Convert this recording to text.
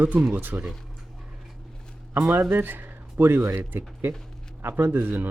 নতুন বছরে আমাদের পরিবারের থেকে আপনাদের জন্য।